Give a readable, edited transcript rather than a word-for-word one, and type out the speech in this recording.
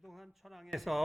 부동산 천왕에서.